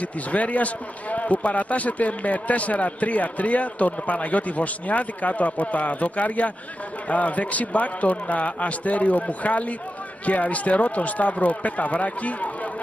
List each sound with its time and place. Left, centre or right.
0.0 s speech: left